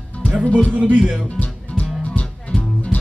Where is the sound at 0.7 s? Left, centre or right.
Right.